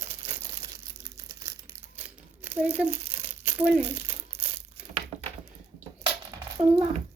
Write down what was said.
Burası bu ne? Allah.